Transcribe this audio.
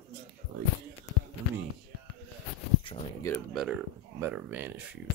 Like, let me try and get a better vantage view.